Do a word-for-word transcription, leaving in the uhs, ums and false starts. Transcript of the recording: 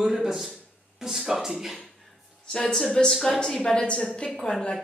Boerebiscotti. So it's a biscotti, but it's a thick one like.